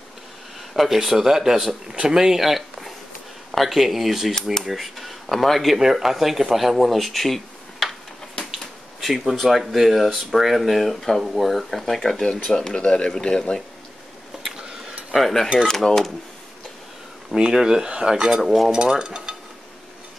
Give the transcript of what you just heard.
Okay, so that doesn't, to me, I can't use these meters. I might get me, I think if I had one of those cheap ones like this, brand new, it'd probably work. I think I done something to that evidently. Alright, now here's an old meter that I got at Walmart.